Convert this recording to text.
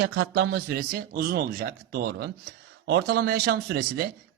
Katlanma süresi uzun olacak. Doğru. Ortalama yaşam süresi de